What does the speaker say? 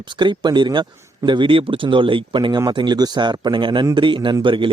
Subscribe பண்ணிடுங்க. இந்த video பிடிச்சிருந்தோ like பண்ணுங்கள், மற்றவங்களுக்கு ஷேர் பண்ணுங்கள். நன்றி நண்பர்களே.